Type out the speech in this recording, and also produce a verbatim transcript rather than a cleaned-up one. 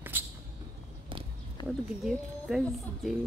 Вот где-то здесь.